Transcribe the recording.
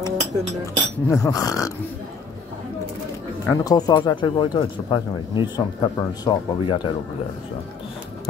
Up in there. And the coleslaw is actually really good, surprisingly. Needs some pepper and salt, but we got that over there, so.